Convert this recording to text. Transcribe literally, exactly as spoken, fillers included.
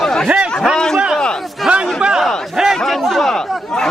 Геть, ганьба! Ганьба! Геть! Ганьба!